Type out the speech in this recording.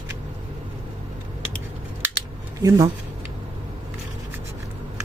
Yun no.